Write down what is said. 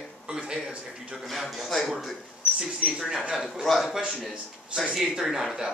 Both halves after you took them out, you outscored 68-39. No, the question is 68-39 without.